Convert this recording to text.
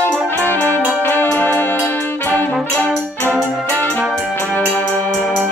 (no speech)